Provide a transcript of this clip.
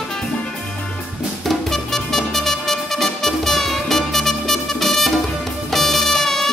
(no speech)